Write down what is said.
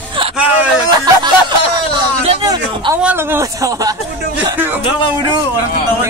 Hai. Jadi awal lo ketawa. Udah lah, udah orang ketawa.